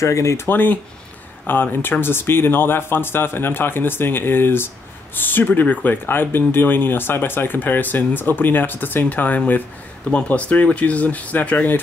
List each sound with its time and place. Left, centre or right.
0.0 s speech: left
0.5 s speech: left